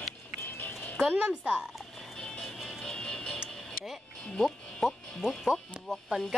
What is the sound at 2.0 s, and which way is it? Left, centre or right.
Music, centre.